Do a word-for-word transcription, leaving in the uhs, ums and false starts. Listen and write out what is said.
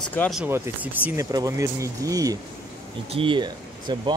Оскаржувати ці всі неправомірні дії, які ця